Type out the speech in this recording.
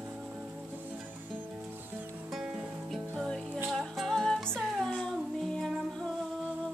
You put your arms around me and I'm home.